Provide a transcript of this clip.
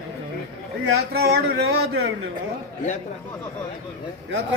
યાત્રા વાળું રહેવા દો એમને. યાત્રા.